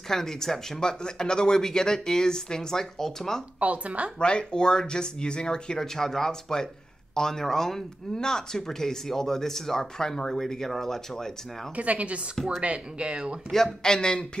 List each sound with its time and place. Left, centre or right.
0.1 s speech: centre
3.5 s a woman's voice: right
4.2 s speech: left
5.9 s speech: centre
8.1 s speech: left
11.7 s a woman's voice: right
13.0 s speech: right
13.8 s speech: left